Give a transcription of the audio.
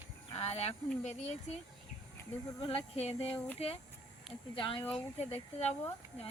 আর এখন বেরিয়েছি দুপুরবেলা খেয়ে দিয়ে উঠে একটু জামাইবাবুকে দেখতে যাব।